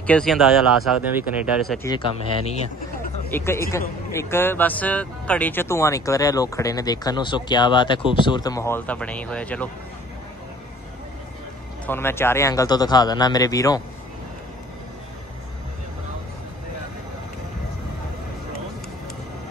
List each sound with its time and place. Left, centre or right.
0.0 s speech: centre
1.9 s speech: centre
11.8 s speech: centre